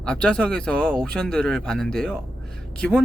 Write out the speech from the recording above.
앞좌석에서 옵션들을 봤는데요. 기본